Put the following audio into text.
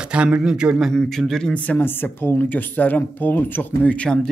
Təmirini görmək mümkündür. İndi isə mən sizə polunu göstərirəm. Polu çox möhkəmdir.